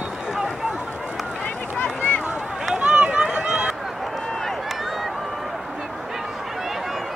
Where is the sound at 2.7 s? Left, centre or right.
Right.